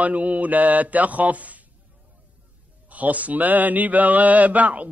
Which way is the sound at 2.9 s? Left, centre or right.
Right.